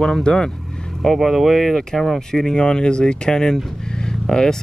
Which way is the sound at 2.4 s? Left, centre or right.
Left.